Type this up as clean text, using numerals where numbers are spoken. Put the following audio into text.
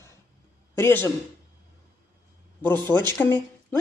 Режем брусочками.